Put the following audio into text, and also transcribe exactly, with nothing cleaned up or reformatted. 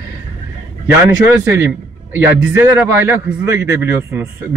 Yani şöyle söyleyeyim. Ya dizel arabayla hızlı da gidebiliyorsunuz.